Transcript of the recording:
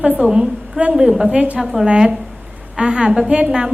ผสมเครื่องดื่มประเภทช็อกโกแลต อาหารประเภทน้ำ